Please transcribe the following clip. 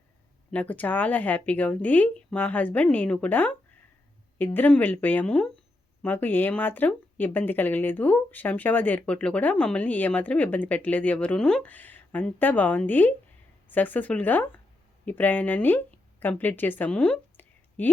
నాకు చాలా హ్యాపీగా ఉంది. మా హస్బెండ్ నేను కూడా ఇద్దరం వెళ్ళిపోయాము. మాకు ఏమాత్రం ఇబ్బంది కలగలేదు. శంషాబాద్ ఎయిర్పోర్ట్లో కూడా మమ్మల్ని ఏమాత్రం ఇబ్బంది పెట్టలేదు ఎవరూను. అంతా బాగుంది. సక్సెస్ఫుల్గా ఈ ప్రయాణాన్ని కంప్లీట్ చేసాము. ఈ